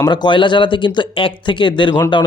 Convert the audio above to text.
আমরা কয়লা জ্বালাতে কিন্তু 1 থেকে 1.5 ঘন্টা।